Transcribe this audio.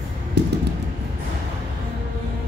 (no speech)